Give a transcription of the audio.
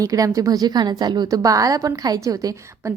इकडे आमचे भजे खाणं चालू होतं. बाळाला पण खायचे होते, पण.